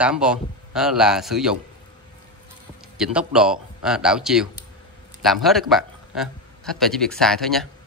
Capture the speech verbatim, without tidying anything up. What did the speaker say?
tám vôn đó là sử dụng, chỉnh tốc độ, à, đảo chiều, làm hết đấy các bạn. À, khách về chỉ việc xài thôi nha.